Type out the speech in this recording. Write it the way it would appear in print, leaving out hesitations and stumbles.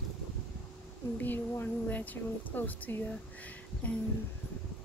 Be the one who actually really close to you and.